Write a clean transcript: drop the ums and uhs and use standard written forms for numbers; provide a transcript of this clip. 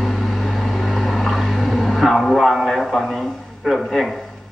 เอาวางแล้วตอนนี้เริ่มเพ่ง